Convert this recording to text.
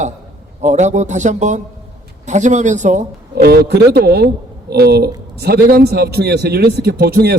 라고 다시 한번 다짐하면서 그래도 4대강 사업 중에서 16개 보 중에서.